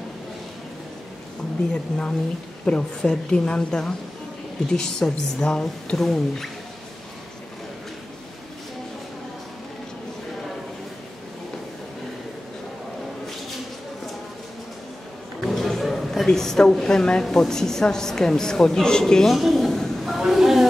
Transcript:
Objednaný pro Ferdinanda, když se vzdal trůnu. Tady stoupeme po císařském schodišti.